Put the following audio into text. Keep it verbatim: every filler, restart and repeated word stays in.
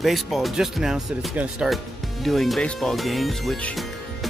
Baseball just announced that it's gonna start doing baseball games, which